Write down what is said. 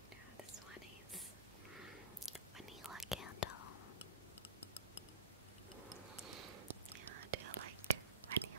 Yeah, this one is vanilla candle. Yeah, do you like vanilla?